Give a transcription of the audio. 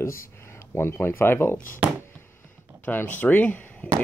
Is 1.5 volts. Times 3